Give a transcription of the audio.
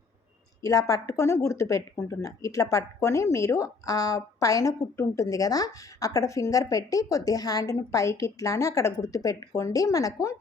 ఇలా పట్టుకొని గుర్తు పెట్టుకుంటున్నా. ఇట్లా పట్టుకొని మీరు ఆ పైన కుట్టు ఉంటుంది కదా, అక్కడ ఫింగర్ పెట్టి కొద్దిగా హ్యాండ్ని పైకి ఇట్లానే అక్కడ గుర్తు పెట్టుకోండి. మనకు.